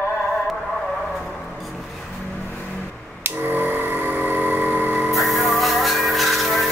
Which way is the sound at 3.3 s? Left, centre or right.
Right.